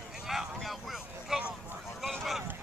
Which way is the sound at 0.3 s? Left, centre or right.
Centre.